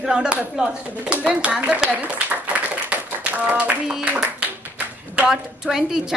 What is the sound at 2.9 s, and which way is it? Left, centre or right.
Tap, right.